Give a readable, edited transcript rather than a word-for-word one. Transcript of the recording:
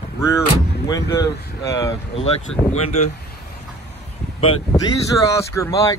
Rear window, electric window. But these are Oscar Mike.